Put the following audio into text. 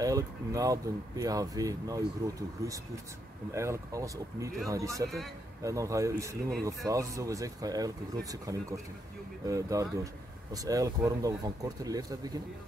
Eigenlijk na de PHV, na je grote groeispurt, om eigenlijk alles opnieuw te gaan resetten. En dan ga je je slungelige fase, zogezegd, ga je eigenlijk een groot stuk gaan inkorten. Daardoor. Dat is eigenlijk waarom dat we van kortere leeftijd beginnen.